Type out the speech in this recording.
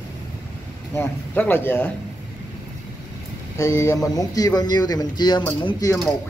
Nha, rất là dễ. Thì mình muốn chia bao nhiêu thì mình chia, mình muốn chia 1,